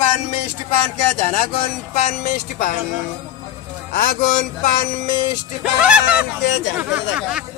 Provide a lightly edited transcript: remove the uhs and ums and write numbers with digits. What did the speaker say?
পান মিষ্টি পান খেয়ে যান, আগুন পান মিষ্টি পান, আগুন পান মিষ্টি পান খেয়ে যান।